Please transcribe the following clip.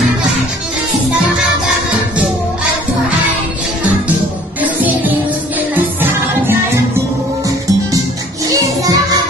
Islam agamaku, Al-Quran imanku, Muslimin muslimah saudaraku. Islam.